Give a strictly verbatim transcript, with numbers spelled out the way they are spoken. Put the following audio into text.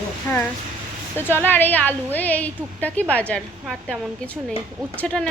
হ্যাঁ, তো চলো, আর এই আলু, এই টুকটাকই বাজার, আর তেমন কিছু নেই। উচ্ছেটা।